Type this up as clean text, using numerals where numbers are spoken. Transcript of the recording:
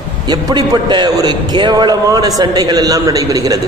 எப்படிப்பட்ட ஒரு கேவலமான சண்டைகள் எல்லாம் நடைபெறுகிறது.